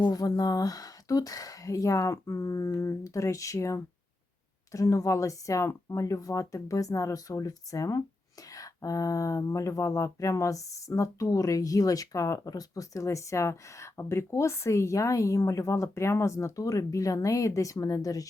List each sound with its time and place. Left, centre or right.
0.1 s speech: left